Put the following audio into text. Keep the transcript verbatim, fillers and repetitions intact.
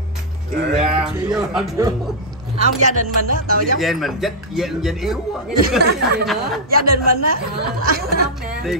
Đi ra. Không, gia đình mình á, tội giống. Gen mình chết, gen gen yếu quá. Gia đình mình á. Yếu không nè. Đi.